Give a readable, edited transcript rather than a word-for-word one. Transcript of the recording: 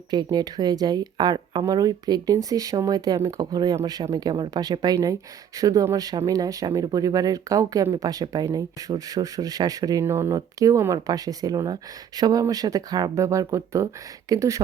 Pregnant হয়ে যাই। আর আমার ওই প্রেগনেন্সির সময়তে আমি কখনোই আমার স্বামীকে আমার পাশে পাই নাই। শুধু আমার স্বামী না, স্বামীর পরিবারের কাউকে আমি পাশে পাই নাই। শ্বশুর, শাশুড়ি, ননদ কেউ আমার পাশে ছিল না। সবাই আমার সাথে খারাপ ব্যবহার করতো। কিন্তু।